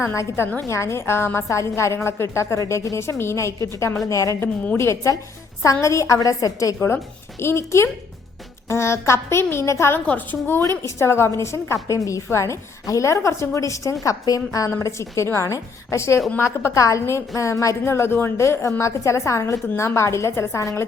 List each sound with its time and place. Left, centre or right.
0.0 s a woman's voice: left
4.4 s a woman's voice: centre
4.8 s a woman's voice: left
6.7 s a woman's voice: left
10.1 s a woman's voice: left
10.6 s a woman's voice: left